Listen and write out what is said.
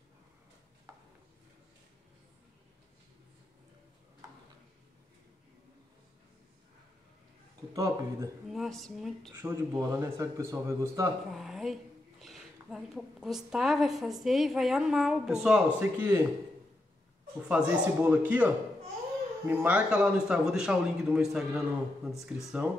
Ficou top, vida? Nossa, muito. Show de bola, né? Será que o pessoal vai gostar? Vai. Vai gostar, vai fazer e vai amar o bolo. Pessoal, eu sei que vou fazer esse bolo aqui, ó. Me marca lá no Instagram. Vou deixar o link do meu Instagram na descrição.